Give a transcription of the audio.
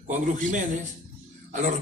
Juan Cruz Jiménez, a los